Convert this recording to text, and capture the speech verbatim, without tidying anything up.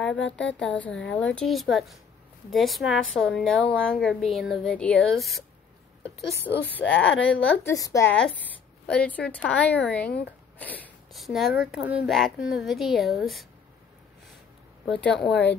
Sorry about that, that was my allergies, but this mask will no longer be in the videos. I'm just so sad. I love this mask, but it's retiring. It's never coming back in the videos. But don't worry.